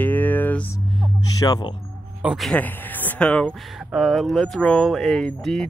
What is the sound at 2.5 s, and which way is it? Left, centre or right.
Speech, left.